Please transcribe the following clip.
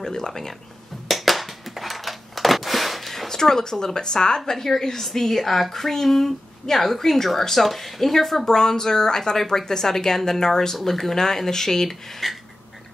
Really loving it. This drawer looks a little bit sad, but here is the cream drawer. So in here for bronzer, I thought I'd break this out again, the NARS Laguna in the shade